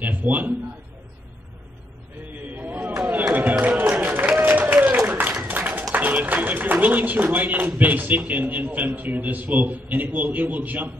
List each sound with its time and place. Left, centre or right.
0.0 s a man's voice: right
2.5 s a sound: right
3.9 s applause: right
5.0 s speech: right